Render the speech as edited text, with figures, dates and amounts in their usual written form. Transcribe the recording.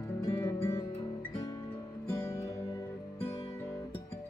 (no speech)